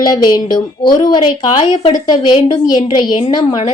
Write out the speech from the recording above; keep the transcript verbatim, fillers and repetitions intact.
வேண்டும். ஒருவரை காயப்படுத்த வேண்டும் என்ற எண்ணம் மன.